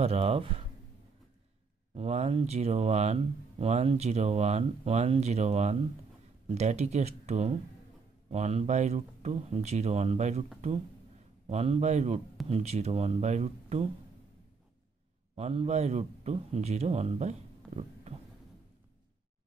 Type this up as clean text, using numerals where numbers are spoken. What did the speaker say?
Of 1 0 1 1 0 1 1 0 1, that equals to 1 by root 2 0 1 by root 2 1 by root 0 1 by root 2 1 by root 2 0 1 by root 2.